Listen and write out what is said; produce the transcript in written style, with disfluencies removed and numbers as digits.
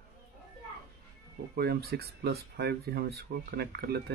Poco M6 Plus 5G हम इसको connect कर लेते हैं।